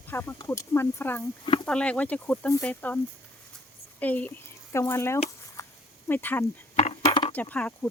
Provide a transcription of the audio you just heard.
พามาขุดมันฝรั่ง ตอนแรกว่าจะขุดตั้งแต่ตอน กลางวันแล้ว ไม่ทัน จะพาขุด